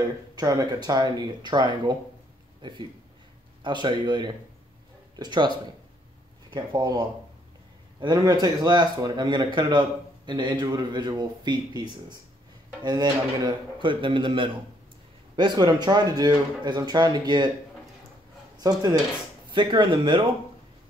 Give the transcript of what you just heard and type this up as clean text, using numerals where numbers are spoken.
Try to make a tiny triangle. I'll show you later. Just trust me if you can't follow along. And then I'm going to take this last one and I'm going to cut it up into individual feet pieces. And then I'm going to put them in the middle. Basically what I'm trying to do is I'm trying to get something that's thicker in the middle.